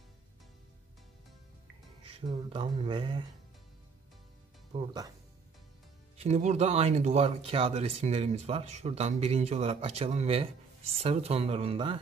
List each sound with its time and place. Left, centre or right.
2.0 s speech: centre
4.7 s speech: centre
6.1 s speech: right